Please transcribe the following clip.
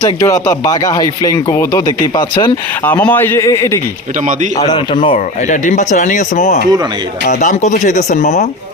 এক জোড়া আপনার বাঘা হাই ফ্লাইং কবুতর দেখতেই পাচ্ছেন। মামা, এই যে এটা কি? এটা মাদি। আর একটা নর। এটা ডিম বাচ্চা রানিং আছে মামা? ফুল রানিং এটা। দাম কত চাইতেছেন মামা?